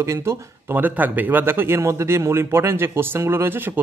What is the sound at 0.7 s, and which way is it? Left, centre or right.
Speech, right.